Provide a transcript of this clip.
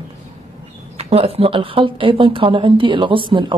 وأثناء الخلط أيضا كان عندي الغصن.